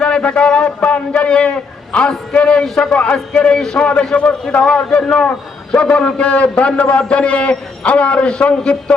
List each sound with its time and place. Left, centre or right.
0.0 s a man's voice: left